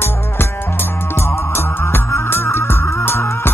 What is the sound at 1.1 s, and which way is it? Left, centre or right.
Music, left.